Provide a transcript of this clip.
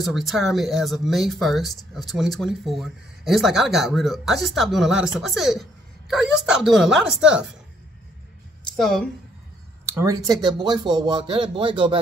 Of retirement as of May 1st of 2024. And it's like I got rid of, I just stopped doing a lot of stuff. I said, girl, you stopped doing a lot of stuff. So I'm ready to take that boy for a walk. There that boy go back.